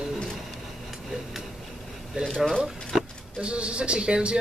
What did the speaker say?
Del entrenador. Entonces esa exigencia.